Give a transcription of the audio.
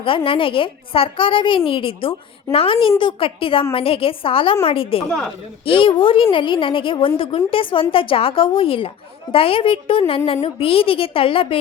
ನನಗೆ ಸರ್ಕಾರವೇ ನೀಡಿದ್ದು. ನಾನಿಂದು ಕಟ್ಟಿದ ಮನೆಗೆ ಸಾಲ ಮಾಡಿದ್ದೇನೆ. ಈ ಊರಿನಲ್ಲಿ ನನಗೆ ಒಂದು ಗುಂಟೆ ಸ್ವಂತ ಜಾಗವೂ ಇಲ್ಲ. ದಯವಿಟ್ಟು ನನ್ನನ್ನು ಬೀದಿಗೆ ತಳ್ಳಬೇಡಿ.